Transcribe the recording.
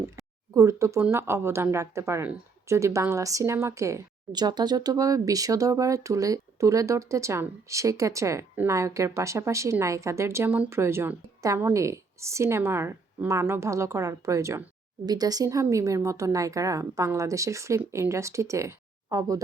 গুরুত্বপূর্ণ অবদান রাখতে পারেন। যদি বাংলা সিনেমাকে যথাযথভাবে বিশ্ব দরবারে তুলে তুলে ধরতে চান, সেক্ষেত্রে নায়কের পাশাপাশি নায়িকাদের যেমন প্রয়োজন, তেমনই সিনেমার মানও ভালো করার প্রয়োজন। বিদ্যা সিনহা মিমের মতো নায়িকারা বাংলাদেশের ফিল্ম ইন্ডাস্ট্রিতে অবদান।